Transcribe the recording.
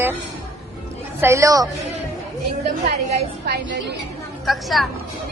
Cello. एकदम भारी गाईस, finally. कक्षा.